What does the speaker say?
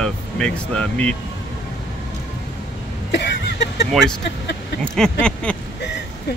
Makes the meat moist.